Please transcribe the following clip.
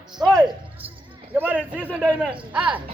ஓய், இங்க பாரு, சீசன் டைம்.